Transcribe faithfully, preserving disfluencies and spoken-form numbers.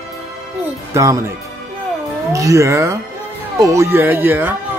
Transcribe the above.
Me. Dominic. No. Yeah. No, no. Oh, yeah, yeah.